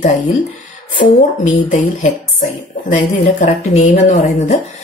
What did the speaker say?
4 methyl hexyne. അതായത് ഇതിന്റെ correct name എന്ന് പറയുന്നത്